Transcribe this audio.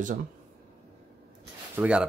So we got a